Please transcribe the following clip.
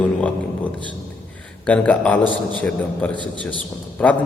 వాక్యం బోధిస్తుంది. కనుక ఆలోచన చేద్దాం, పరీక్ష చేసుకుందాం, ప్రార్థన.